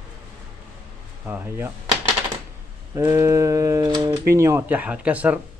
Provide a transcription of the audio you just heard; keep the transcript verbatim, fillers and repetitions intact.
ها هي أه pignon تاعها تكسر.